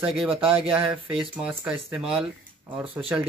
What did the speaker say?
कि बताया गया है, फेस मास्क का इस्तेमाल और सोशल।